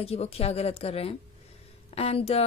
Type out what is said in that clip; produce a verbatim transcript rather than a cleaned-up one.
कि वो क्या गलत कर रहे हैं। एंड।